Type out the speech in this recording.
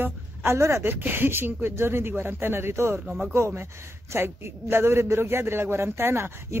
Allora perché i 5 giorni di quarantena al ritorno? Ma come? Cioè, la dovrebbero chiedere la quarantena i